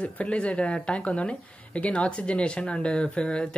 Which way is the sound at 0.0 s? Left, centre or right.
Left.